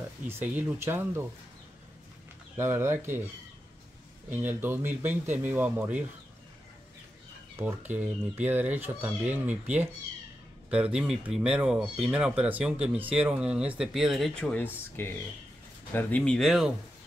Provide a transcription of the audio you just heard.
Y seguí luchando. La verdad que en el 2020 me iba a morir, porque mi pie derecho también, mi pie, perdí mi primera operación que me hicieron en este pie derecho, es que perdí mi dedo.